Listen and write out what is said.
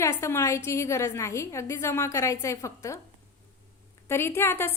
जास्त मळायचीही गरज नाही, अगदी जमा करायचं आहे फक्त. तर इथे आता.